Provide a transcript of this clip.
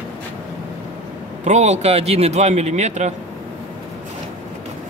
Проволока 1,2 мм.